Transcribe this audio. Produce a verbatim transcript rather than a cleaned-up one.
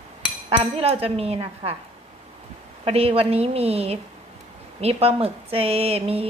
ตามที่เราจะมีนะคะ พอดีวันนี้มี มีปลาหมึกเจมี